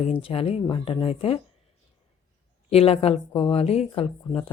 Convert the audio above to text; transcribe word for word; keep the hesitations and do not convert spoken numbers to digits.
వేగించాలి మంటనైతే. ఇలా కలుపుకోవాలి. కలుపుకున్న.